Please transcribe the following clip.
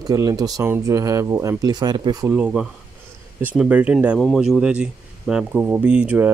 कर लें तो साउंड जो है वो एम्पलीफायर पे फुल होगा। इसमें built in demo मौजूद है जी, मैं आपको वो भी जो है।